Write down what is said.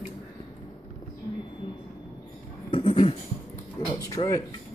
Let's try it.